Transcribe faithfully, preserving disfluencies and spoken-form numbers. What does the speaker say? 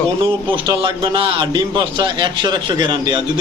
কোনো পোস্টার লাগবে না, আর ডিম পাঁচটা একশো একশো গ্যারান্টি। আর যদি